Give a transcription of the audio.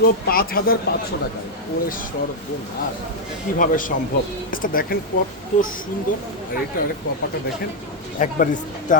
5500 টাকা। ওরে সর্বনাশ, কিভাবে সম্ভব? এটা দেখেন কত সুন্দর। আর এটা কপাটা দেখেন একবার।